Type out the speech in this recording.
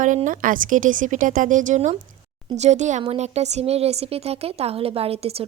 পারেন না, আজকের রেসিপিটা তাদের জন্য। যদি এমন একটা সিমের রেসিপি থাকে তাহলে বাড়িতে ছোট।